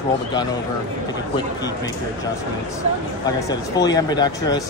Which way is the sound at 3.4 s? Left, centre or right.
Centre.